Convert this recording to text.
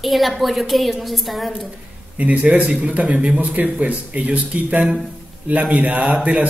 Y el apoyo que Dios nos está dando. En ese versículo también vimos que pues ellos quitan la mirada de las